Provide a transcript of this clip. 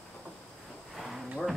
And work.